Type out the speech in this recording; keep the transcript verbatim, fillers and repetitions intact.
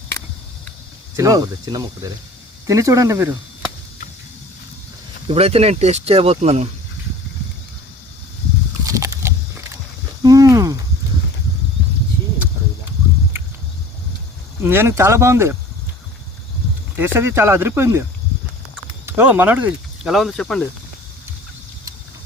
చిన్న ముక్క, చిన్న ముక్క. తిని చూడండి మీరు. ఇప్పుడైతే నేను టేస్ట్ చేయబోతున్నాను. మ్మ్. నేను చాలా బాగుంది టేస్ట్, అది చాలా అదిరిపోయింది. ఓ మనోడికి ఎలా ఉంది చెప్పండి.